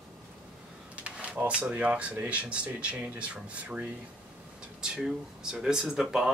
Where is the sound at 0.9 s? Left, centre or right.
Centre.